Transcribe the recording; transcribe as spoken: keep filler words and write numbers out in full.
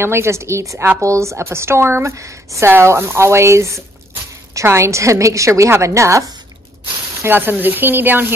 Family just eats apples up a storm, so I'm always trying to make sure we have enough. I got some zucchini down here.